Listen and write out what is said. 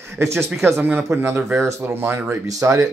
It's just because I'm going to put another Varus little miner right beside it.